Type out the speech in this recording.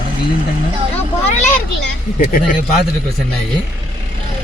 இல்லைன்ட்டாங்கன்னா. குரலே இருக்குல்ல. அதான் பார்த்துட்டு இருக்கோம் சென்னை.